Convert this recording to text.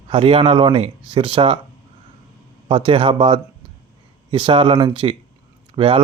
హర్యానాలోని సిర్సా, ఫతేహాబాద్, హిసార్ల నుంచి వేల.